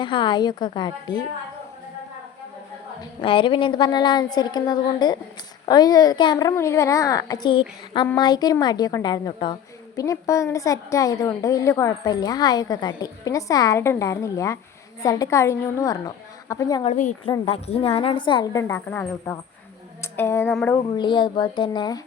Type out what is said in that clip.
ഹായൊക്കെ കാട്ടി. അവർ പിന്നെ എന്ത് പറഞ്ഞാലും അനുസരിക്കുന്നത് കൊണ്ട് ഒരു ക്യാമറ മുന്നിൽ വരാൻ അമ്മായിക്കൊരു മടിയൊക്കെ ഉണ്ടായിരുന്നു കേട്ടോ. പിന്നെ ഇപ്പോൾ അങ്ങനെ സെറ്റായതുകൊണ്ട് വലിയ കുഴപ്പമില്ല, ഹായൊക്കെ കാട്ടി. പിന്നെ സാലഡ് ഉണ്ടായിരുന്നില്ല, സാലഡ് കഴിഞ്ഞു എന്ന് പറഞ്ഞു. അപ്പം ഞങ്ങൾ വീട്ടിലുണ്ടാക്കി. ഞാനാണ് സാലഡ് ഉണ്ടാക്കണ ആൾ കേട്ടോ. നമ്മുടെ ഉള്ളി അതുപോലെ തന്നെ.